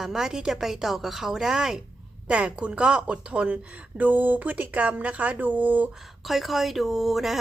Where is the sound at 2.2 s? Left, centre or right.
Right.